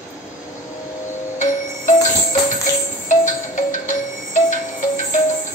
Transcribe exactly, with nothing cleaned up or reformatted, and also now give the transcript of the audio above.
(no speech)